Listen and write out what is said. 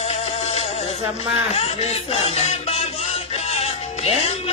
Gassama, ni saama.